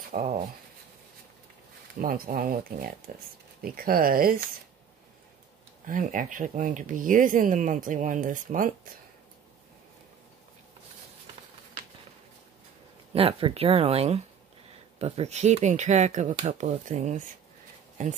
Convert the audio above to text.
all month long looking at this, because I'm actually going to be using the monthly one this month. Not for journaling, but for keeping track of a couple of things and